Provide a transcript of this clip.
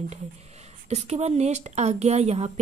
है। इसके बाद नेक्स्ट आ गया यहाँ पे।